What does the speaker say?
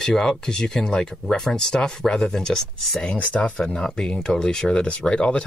You out because you can like reference stuff rather than just saying stuff and not being totally sure that it's right all the time.